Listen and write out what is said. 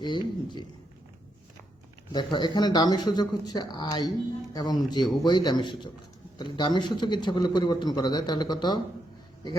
A J. দেখো, এখানে dummy সূচক হচ্ছে আই এবং জে, উভয়ই ডামি সূচক। তাহলে ডামি সূচক ইচ্ছা করলে পরিবর্তন করা যায়। তাহলে কত? এখানে?